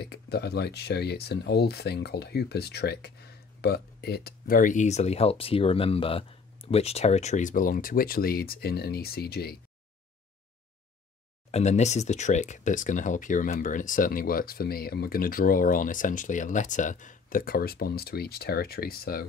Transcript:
That I'd like to show you. It's an old thing called Hooper's trick, but it very easily helps you remember which territories belong to which leads in an ECG. And then this is the trick that's going to help you remember, and it certainly works for me. And we're going to draw on essentially a letter that corresponds to each territory. So